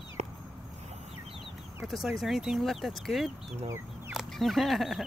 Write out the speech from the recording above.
But there's like, is there anything left that's good? No.